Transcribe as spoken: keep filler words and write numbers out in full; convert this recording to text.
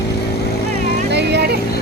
नाही.